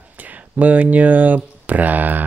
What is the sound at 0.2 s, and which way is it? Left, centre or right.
Speech, right.